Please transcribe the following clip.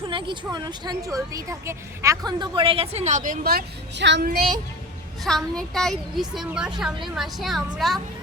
না কিছু অনুষ্ঠান চলতেই থাকে। এখন তো পড়ে গেছে নভেম্বর, সামনেটাই ডিসেম্বর, সামনের মাসে আমরা।